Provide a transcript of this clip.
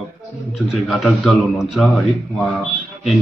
जुन चाहिँ घटक दल हुनुहुन्छ है, उहाँ।